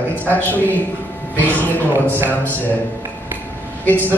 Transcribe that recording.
It's actually, basing it on what Sam said, it's the